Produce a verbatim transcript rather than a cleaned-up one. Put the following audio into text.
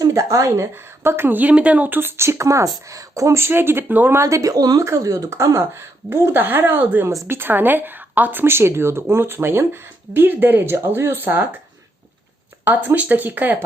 De aynı. Bakın yirmiden otuz çıkmaz. Komşuya gidip normalde bir onluk alıyorduk ama burada her aldığımız bir tane altmış ediyordu, unutmayın. Bir derece alıyorsak altmış dakika yapar.